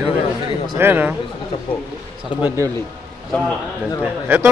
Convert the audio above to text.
Ayan ah. Sa 20 ulit. 20. Ito.